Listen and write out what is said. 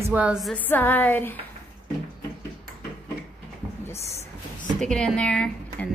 As well as this side. Just stick it in there and